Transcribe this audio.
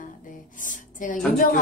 네, 제가 유명한.